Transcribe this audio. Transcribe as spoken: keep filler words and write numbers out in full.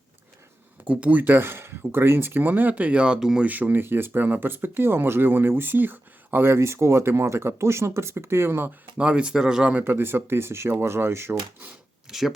Купуйте українські монети. Я думаю, що в них є певна перспектива, можливо, не в усіх, але військова тематика точно перспективна. Навіть з тиражами п'ятдесят тисяч, я вважаю, що ще.